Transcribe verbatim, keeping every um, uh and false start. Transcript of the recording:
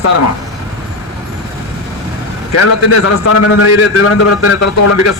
തലസ്ഥാനമാണ്. കേരളത്തിന്റെ തലസ്ഥാനം എന്ന നിലയിൽ തിരുവനന്തപുരത്തിന് എത്രത്തോളം വികസനം.